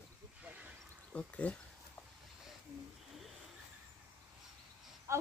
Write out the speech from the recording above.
Ok.